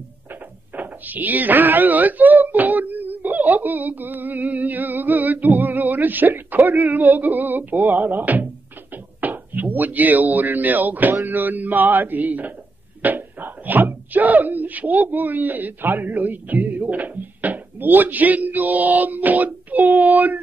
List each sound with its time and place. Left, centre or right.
0.3 s speech: right
11.2 s mantra: right
13.0 s speech: right